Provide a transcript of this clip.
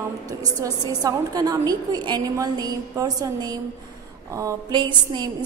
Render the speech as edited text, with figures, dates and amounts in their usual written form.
तो इस तरह से साउंड का नाम नहीं, कोई animal name, person name, place name.